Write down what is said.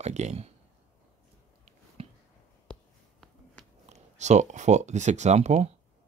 again. So for this example,